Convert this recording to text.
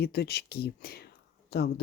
Квіточки. Так.